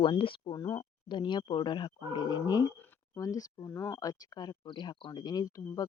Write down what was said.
1 spoon ಧನಿಯಾ powder ಹಾಕ್ಕೊಂಡಿದ್ದೀನಿ. 1 spoon ಅಚ್ಚ ಖಾರದ ಪುಡಿ ಹಾಕ್ಕೊಂಡಿದ್ದೀನಿ. ಇದು ತುಂಬ.